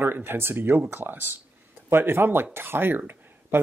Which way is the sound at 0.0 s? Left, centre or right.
Right.